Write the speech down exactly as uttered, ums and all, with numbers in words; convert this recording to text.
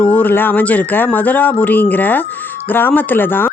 ஊரில் அமைஞ்சிருக்க மதுராபுரிங்கிற கிராமத்தில் தான்.